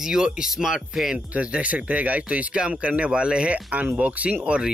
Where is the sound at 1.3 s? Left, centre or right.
Right.